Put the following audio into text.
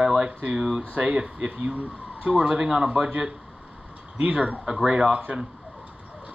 I like to say, if you two are living on a budget, these are a great option.